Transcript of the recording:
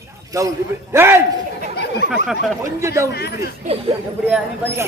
Down இப்படி. டேய், கொஞ்சம் டவுன் இப்படி. எப்படியா நீ பண்ணிக்கோ.